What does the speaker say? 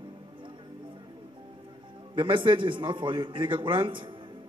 The message is not for you. Ị gekwara ntị?